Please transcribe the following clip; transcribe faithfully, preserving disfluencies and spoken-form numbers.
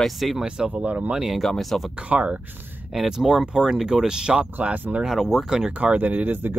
I saved myself a lot of money and got myself a car. And it's more important to go to shop class and learn how to work on your car than it is to go